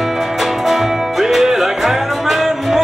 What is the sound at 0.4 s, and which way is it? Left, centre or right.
Music, centre.